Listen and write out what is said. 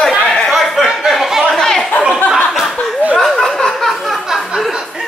Start! Mau kemana?